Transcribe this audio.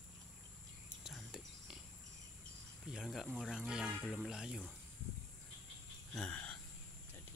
Cantik. Biar nggak ngurangi yang belum layu. Nah, jadi.